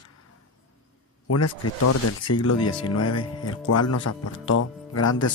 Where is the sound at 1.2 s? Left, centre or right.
Left.